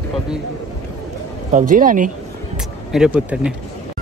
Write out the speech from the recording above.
PUBG लानी मेरे पुत्तर ने।